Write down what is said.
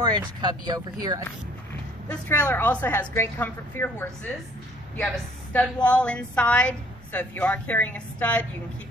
Storage cubby over here. This trailer also has great comfort for your horses. You have a stud wall inside, so if you are carrying a stud, you can keep